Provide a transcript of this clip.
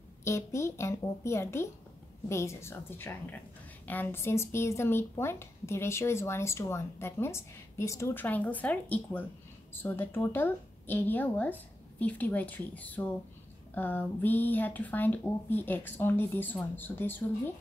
AP and OP are the bases of the triangle, and since P is the midpoint, the ratio is 1:1. That means these two triangles are equal. So the total area was 50 by 3. So we had to find OPX, only this one. So this will be